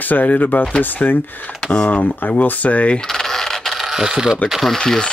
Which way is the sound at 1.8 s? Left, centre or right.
Left.